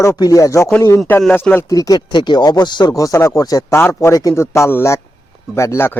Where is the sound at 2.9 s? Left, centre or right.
Left.